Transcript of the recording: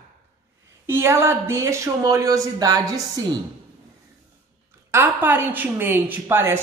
E ela deixa uma oleosidade sim. Aparentemente parece